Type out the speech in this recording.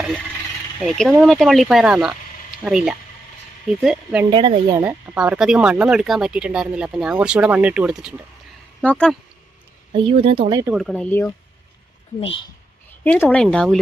എനിക്ക് തോന്നുന്നത് മറ്റേ വള്ളിപ്പയറാന്നാ, അറിയില്ല. ഇത് വെണ്ടയുടെ തൈയാണ്. അപ്പോൾ അവർക്കധികം മണ്ണൊന്നും എടുക്കാൻ പറ്റിയിട്ടുണ്ടായിരുന്നില്ല. അപ്പോൾ ഞാൻ കുറച്ചുകൂടെ മണ്ണിട്ട് കൊടുത്തിട്ടുണ്ട്. നോക്കാം. അയ്യോ, ഇതിന് തുളയിട്ട് കൊടുക്കണം ഇല്ലയോ? അമ്മേ, ഇതിന് തുള ഉണ്ടാവൂലോ?